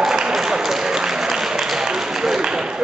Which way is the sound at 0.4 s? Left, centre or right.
Centre.